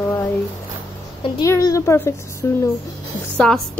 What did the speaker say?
Like, and here is the perfect Susanoo of Sasuke.